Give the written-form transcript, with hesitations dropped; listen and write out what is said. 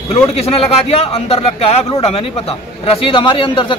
ब्लोड किसने लगा दिया? अंदर लग के आया ब्लोड, हमें नहीं पता। रसीद हमारी अंदर से।